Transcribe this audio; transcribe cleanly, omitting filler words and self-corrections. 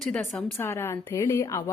ಸಂಸಾರ ಅಂತ ಹೇಳಿ.